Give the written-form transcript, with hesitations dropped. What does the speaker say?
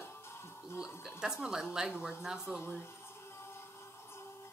That's more like leg work, not footwork.